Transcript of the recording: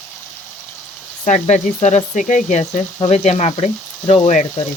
શાકભાજી સરસ શેકાઈ ગયા છે. હવે તેમાં આપણે રવો એડ કરીશું.